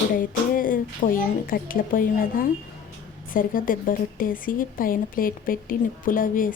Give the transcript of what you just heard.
ఇప్పుడైతే కట్టెల పొయ్యి మీద సరిగా దిబ్బ రొట్టేసి పైన ప్లేట్ పెట్టి నిప్పులు అవి.